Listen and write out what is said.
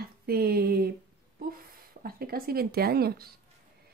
Hace casi 20 años.